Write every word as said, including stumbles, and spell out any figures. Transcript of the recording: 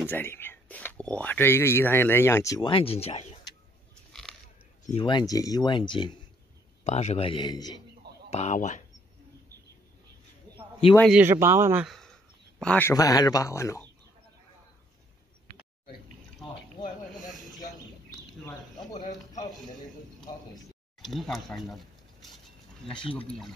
在里面，哇，这一个鱼塘也能养几万斤甲鱼，一万斤，一万斤，八十块钱一斤，八万，一万斤是八万吗？八十万还是八万哦？你干啥呀？要洗个不用。